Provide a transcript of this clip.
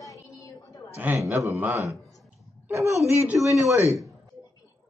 Dang, never mind. Man, we don't need you anyway.